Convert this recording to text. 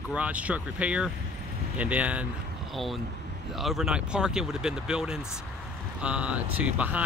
Garage truck repair, and then on the overnight parking would have been the buildings to behind.